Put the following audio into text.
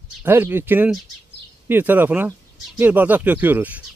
Her bitkinin bir tarafına bir bardak döküyoruz.